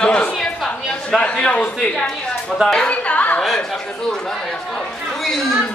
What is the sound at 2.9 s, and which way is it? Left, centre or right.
Chatter, left.